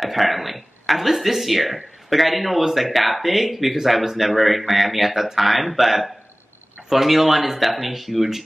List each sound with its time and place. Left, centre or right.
0.0 s speech: centre